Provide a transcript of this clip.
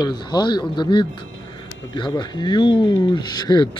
Is high on the mid, and you have a huge head.